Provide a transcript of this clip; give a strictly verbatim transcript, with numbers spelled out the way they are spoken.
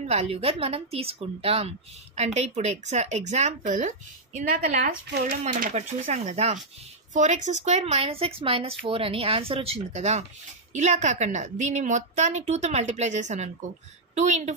వాల్యూగా మనం తీసుకుంటాం. అంటే ఇప్పుడు ఎగ్జా ఎగ్జాంపుల్ ఇందాక లాస్ట్ ప్రాబ్లం మనం ఒకటి చూసాం కదా, four x square minus x minus four అని ఆన్సర్ వచ్చింది కదా. ఇలా కాకుండా దీన్ని మొత్తాన్ని టూతో మల్టిప్లై చేశాను అనుకో, టూ ఇంటూ.